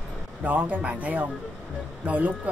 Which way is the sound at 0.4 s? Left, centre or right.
Right.